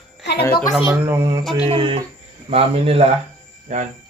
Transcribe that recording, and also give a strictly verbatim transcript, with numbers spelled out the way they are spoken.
Ito naman nung si mami nila. Yan.